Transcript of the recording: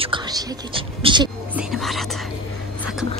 Şu karşıya geçeyim. Bir şey. Zeynep aradı. Sakın.